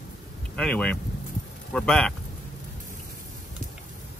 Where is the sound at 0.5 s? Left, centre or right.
Centre.